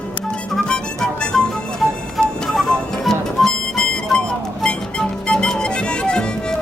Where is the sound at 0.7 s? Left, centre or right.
Centre.